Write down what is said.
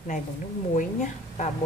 Này bằng nước muối nhé và bột.